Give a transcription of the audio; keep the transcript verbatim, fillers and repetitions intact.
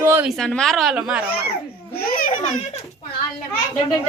ચોવીસ અને મારો, હાલો, મારો મારો.